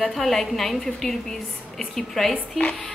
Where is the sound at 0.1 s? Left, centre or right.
Centre.